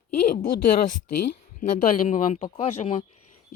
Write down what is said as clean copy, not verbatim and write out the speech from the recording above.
І буде рости. Надалі ми вам покажемо.